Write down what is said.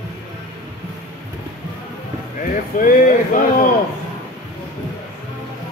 Eso es, vamos.